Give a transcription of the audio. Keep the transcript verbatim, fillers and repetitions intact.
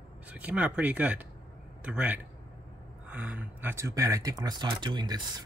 So it came out pretty good, the red. Um, not too bad. I think I'm gonna start doing this.